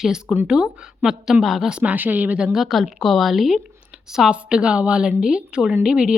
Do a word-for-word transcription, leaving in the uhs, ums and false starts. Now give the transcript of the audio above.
చేసుకుంటూ మొత్తం బాగా స్మాష్ అయ్యే విధంగా కలుపుకోవాలి. సాఫ్ట్గా అవ్వాలండి. చూడండి వీడియో.